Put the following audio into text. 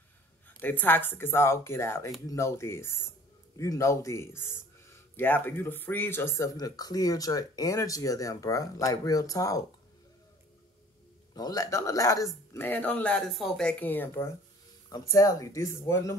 They toxic as all get out, and you know this. You know this. Yeah, but you done freed yourself. You done cleared your energy of them, bruh. Like, real talk. Don't allow this, man, don't allow this hoe back in, bruh. I'm telling you, this is one of them.